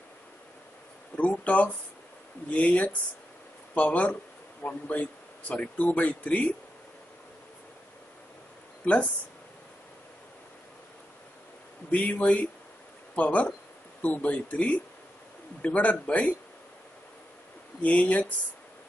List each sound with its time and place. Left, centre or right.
1.1 s speech: left
8.8 s speech: left
11.9 s speech: left
17.8 s speech: left